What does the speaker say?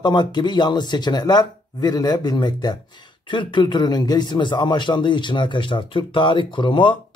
Atlamak gibi yanlış seçenekler verilebilmekte. Türk kültürünün geliştirilmesi amaçlandığı için arkadaşlar Türk Tarih Kurumu.